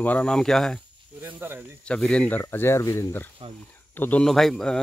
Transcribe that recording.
तुम्हारा नाम क्या है? वीरेंद्र है जी। अच्छा, वीरेंद्र, अजय और वीरेंद्र। हाँ जी। तो दोनों भाई।